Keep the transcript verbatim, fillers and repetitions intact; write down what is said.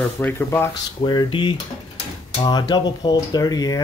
Breaker box, square D, uh, double pole, thirty amp.